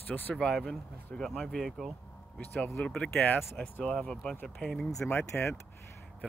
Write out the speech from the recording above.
Still surviving. I still got my vehicle. We still have a little bit of gas. I still have a bunch of paintings in my tent that